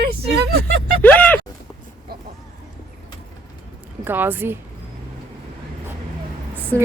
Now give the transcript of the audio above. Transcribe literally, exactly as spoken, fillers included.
Gazi.